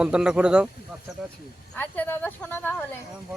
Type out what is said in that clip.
নিমন্ত্রণটা করে দাও। আচ্ছা দাদা শোনো তাহলে।